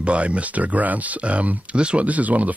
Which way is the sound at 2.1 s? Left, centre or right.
Right.